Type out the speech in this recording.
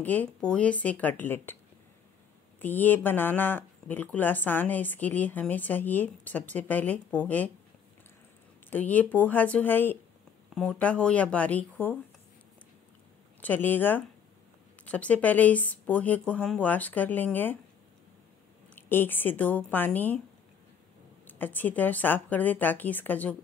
पोहे से कटलेट। तो ये बनाना बिल्कुल आसान है। इसके लिए हमें चाहिए सबसे पहले पोहे। तो ये पोहा जो है मोटा हो या बारीक हो चलेगा। सबसे पहले इस पोहे को हम वॉश कर लेंगे, 1 से 2 पानी अच्छी तरह साफ कर दे ताकि इसका जो